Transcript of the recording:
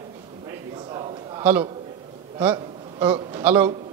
Hello. Huh? Hello.